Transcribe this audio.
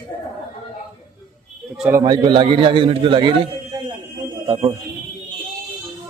তো চলো মাইকগুলো লাগিয়ে নিই, আগে ইউনিটগুলো লাগিয়ে নিই, তারপর।